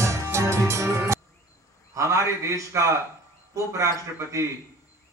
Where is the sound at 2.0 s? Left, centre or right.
Right.